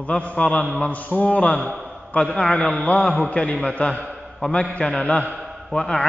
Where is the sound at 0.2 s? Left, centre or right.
Left.